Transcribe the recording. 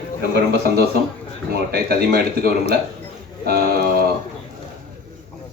ரொம்ப ரொம்ப சந்தோஷம். உங்களோட டயத்தை அதிகமாக எடுத்துக்க விரும்பல.